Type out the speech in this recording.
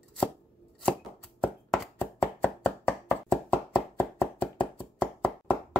(no speech)